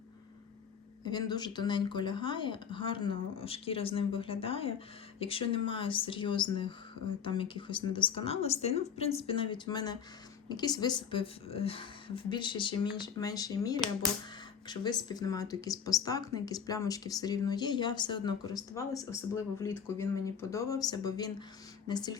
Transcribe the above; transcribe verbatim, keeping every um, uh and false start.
Він дуже тоненько лягає, гарно шкіра з ним виглядає. Якщо немає серйозних там якихось недосконалостей, ну, в принципі, навіть в мене якісь висипи в, в більшій чи меншій мірі, або якщо висипів немає, то якісь постакне, якісь плямочки все рівно є. Я все одно користувалась, особливо влітку він мені подобався, бо він настільки